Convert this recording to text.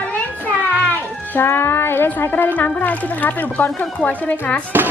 เล่นทราย ใช่เล่นทรายก็ได้เล่นน้ำก็ได้ใช่ไหมคะเป็นอุปกรณ์เครื่องครัวใช่ไหมคะ